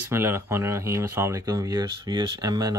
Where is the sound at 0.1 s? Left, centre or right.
Centre.